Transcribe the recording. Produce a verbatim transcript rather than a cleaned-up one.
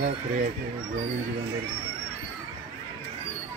Free ആയിട്ട് jogging ചെയ്തുകൊണ്ടിരിക്കും.